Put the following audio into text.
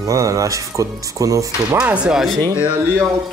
Mano, acho que ficou massa, eu acho, hein? É ali a altura.